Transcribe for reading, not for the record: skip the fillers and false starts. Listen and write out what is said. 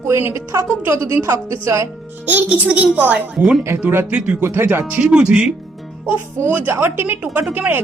করে নেবে, থাকুক যতদিন থাকতে চায়। এর কিছুদিন পর। বোন, এত রাত্রে তুই কোথায় যাচ্ছিস বুঝি? ও ফো, যাওয়ার টাইমে টোকাটুকি আমার।